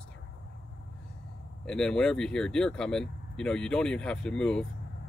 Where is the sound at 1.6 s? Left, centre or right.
Centre.